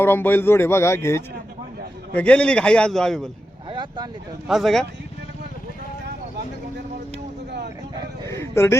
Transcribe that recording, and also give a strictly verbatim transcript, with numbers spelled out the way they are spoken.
राम बैल जोड आहे बघा, घ्यायची गेलेली घाई आज अवेलेबल असं का? तर ठीक.